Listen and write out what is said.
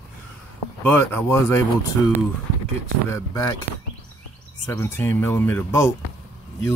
But I was able to get to that back 17 millimeter bolt.